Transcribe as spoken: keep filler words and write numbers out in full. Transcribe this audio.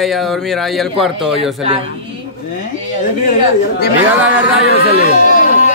Ella a dormir ahí al cuarto, Jocelyn. Diga la verdad, Jocelyn.